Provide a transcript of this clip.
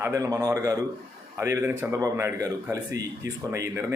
నాదెండ్ల మనోహర్ గారు, అదేవిధంగా చంద్రబాబు నాయుడు గారు కలిసి తీసుకున్న ఈ నిర్ణయం.